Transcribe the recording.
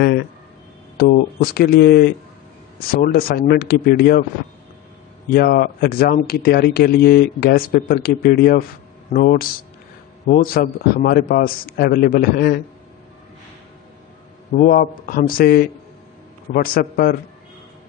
हैं तो उसके लिए सोल्ड असाइनमेंट की पीडीएफ या एग्ज़ाम की तैयारी के लिए गैस पेपर की पीडीएफ, नोट्स, वो सब हमारे पास अवेलेबल हैं। वो आप हमसे व्हाट्सएप पर।